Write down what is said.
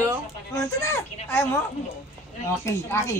Oh, ito na. Ayaw mo? Okay, akin.